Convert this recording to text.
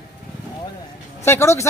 Sir, ఇక్కడ.